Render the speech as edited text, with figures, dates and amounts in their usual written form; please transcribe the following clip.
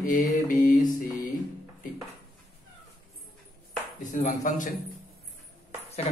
A B C T. This is one function. Second.